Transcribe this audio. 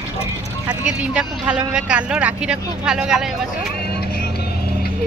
আজকে দিনটা খুব ভালোভাবে কাটলো, রাখিটা খুব ভালো গেল এবছর।